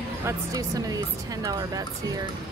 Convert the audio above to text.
Let's do some of these $10 bets here.